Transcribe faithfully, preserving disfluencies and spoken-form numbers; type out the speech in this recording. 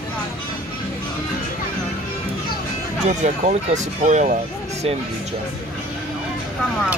Đorđe, koliko si pojela sendviča? Pa malo.